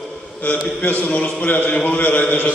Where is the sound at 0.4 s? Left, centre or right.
Left.